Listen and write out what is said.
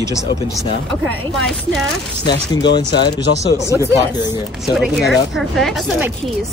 You just opened just now. Okay. My snacks. Snacks can go inside. There's also a secret pocket right here. So open that up. Put it here. Perfect. That's like my keys.